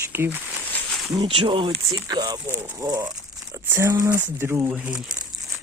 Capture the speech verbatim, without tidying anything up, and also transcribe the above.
Нічого цікавого. Це у нас другий.